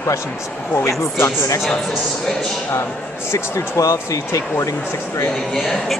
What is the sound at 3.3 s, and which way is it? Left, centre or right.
Speech, left.